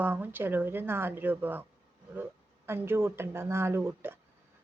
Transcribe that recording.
വാങ്ങും, ചിലവർ 4 രൂപ വാങ്ങും. 5 കൂട്ടണ്ട, 4 കൂട്ടുക.